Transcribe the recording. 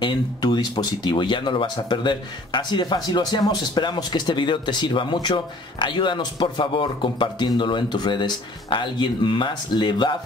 En tu dispositivo y ya no lo vas a perder. Así de fácil lo hacemos. Esperamos que este video te sirva mucho. Ayúdanos por favor compartiéndolo en tus redes. A alguien más le va.